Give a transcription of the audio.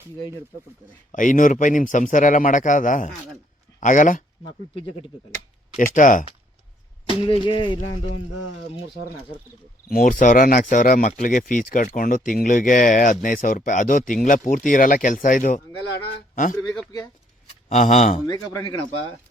ಈಗ 500 ರೂಪಾಯಿ ಕೊಡ್ತಾರೆ. 500 ರೂಪಾಯಿ ನಿಮ್ಮ ಸಂಸಾರ ಎಲ್ಲ ಮಾಡೋಕ್ಕಾಗದ? ಆಗಲ್ಲ. ಆಗಲ್ಲ. ಮಕ್ಳು ಪಿಜ್ಜಾ ಕಟ್ಟಬೇಕಲ್ಲ. ಎಷ್ಟ? ತಿಂಗಳಿಗೆ ಇಲ್ಲ ಅಂದ್ರೆ ಒಂದು 3000, 4000 ಕಟ್ಟಬೇಕು. 3000, 4000 ಮಕ್ಳಿಗೆ ಫೀಸ್ ಕಟ್ಕೊಂಡು ತಿಂಗಳಿಗೆ 15,000 ರೂಪಾಯಿ. ಅದು ತಿಂಗಳ ಪೂರ್ತಿ ಇರಲ್ಲ ಕೆಲಸ ಇದು. ಹಂಗಲ್ಲ ಅಣ್ಣ. ಹಾ? ಮೇಕಪ್ಗೆ. ಹಾಂ ಹಾಂ. ಮೇಕಪ್ ರಾಣಿ ಕಣಪ್ಪ.